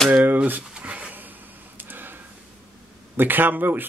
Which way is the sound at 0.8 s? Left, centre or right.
Right.